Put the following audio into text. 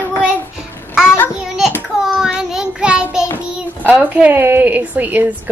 With a unicorn and crybabies. Okay, Aisley is